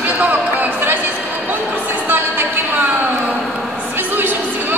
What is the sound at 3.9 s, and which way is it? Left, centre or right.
Music, right.